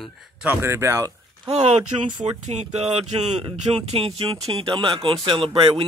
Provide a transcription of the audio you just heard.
Talking about, oh, June 14th, oh, Juneteenth, I'm not going to celebrate. We